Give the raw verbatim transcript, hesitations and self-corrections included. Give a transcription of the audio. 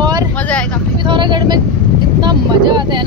और मजा आएगा। पिथौरागढ़ में इतना मजा आता है।